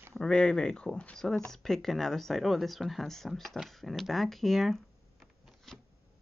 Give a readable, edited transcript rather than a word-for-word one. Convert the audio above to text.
Very, very cool. So let's pick another side. Oh, this one has some stuff in the back here.